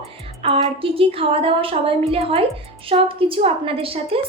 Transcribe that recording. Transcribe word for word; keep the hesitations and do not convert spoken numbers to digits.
আর কি কি খাওয়া দাওয়া সবাই মিলে হয় সব কিছু আপনাদের সাথে।